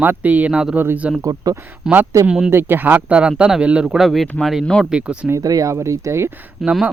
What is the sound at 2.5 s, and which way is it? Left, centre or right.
Speech, right.